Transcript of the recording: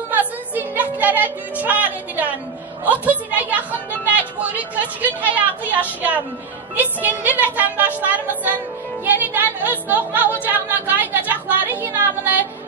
Olmazın zillətlərə düçar edilən, 30 ilə yaxındır məcburi köçkün həyatı yaşayan niskinli vətəndaşlarımızın yenidən öz doğma ocağına qayıdacaqları inamını.